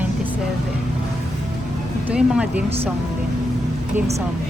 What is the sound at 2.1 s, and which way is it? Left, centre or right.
Speech, centre.